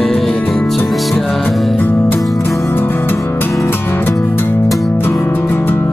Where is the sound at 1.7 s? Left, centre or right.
Left.